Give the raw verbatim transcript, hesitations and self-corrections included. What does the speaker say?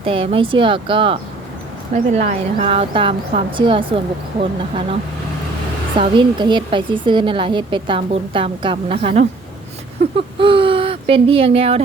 แต่ไม่เชื่อก็ ไม่เป็นไรนะคะ เอาตามความเชื่อส่วนบุคคลนะคะเนาะ สาววินก็เฮ็ดไปซื่อๆนั่นแหละเฮ็ดไปตามบุญตามกรรมนะคะเนาะ เป็นเพียงแนว